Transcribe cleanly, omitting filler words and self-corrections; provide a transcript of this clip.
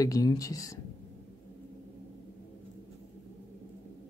Seguintes.